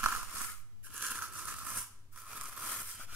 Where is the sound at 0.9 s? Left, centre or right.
Centre.